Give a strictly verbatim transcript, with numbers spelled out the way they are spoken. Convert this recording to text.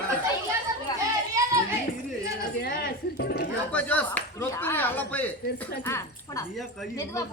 எப்ப ஜோஸ் ரொப்பி அல்ல போய். மெதுவா.